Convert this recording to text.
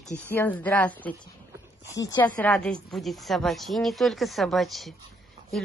Всем здравствуйте. Сейчас радость будет собачья. И не только собачья. И